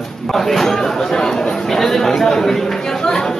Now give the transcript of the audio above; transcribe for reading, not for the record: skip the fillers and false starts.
Thank you.